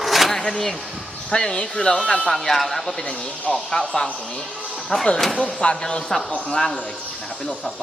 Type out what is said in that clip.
ง่ายแค่นี้เอง ถ้าอย่างนี้คือเราต้องการฟางยาวนะครับก็เป็นอย่างนี้ออกเข้าฟางตรงนี้ ถ้าเปิดนี้ปุ๊บฟางจะโดนสับออกข้างล่างเลยนะครับเป็นระบบสับ